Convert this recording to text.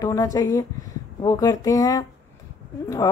होना चाहिए, वो करते हैं।